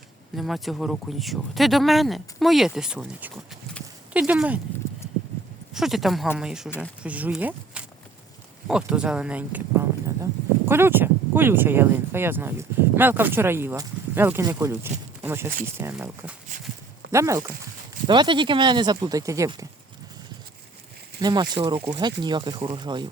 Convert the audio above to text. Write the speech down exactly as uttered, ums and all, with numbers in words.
Нема цього року нічого. Ти до мене? Моє ти сонечко. Ти до мене. Що ти там гамаєш уже? Щось жує? О, то зелененьке, правильно, да? Колюча? Колюча ялинка, я знаю. Мелка вчора їла. Мелки не колюче. Воно щас їстиме мелка. Да, Мелка? Давайте тільки мене не заплутайте, дівки. Нема цього року геть ніяких урожаїв.